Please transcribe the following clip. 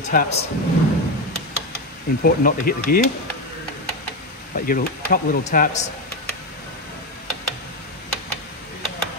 Taps. Important not to hit the gear, but you give it a couple little taps.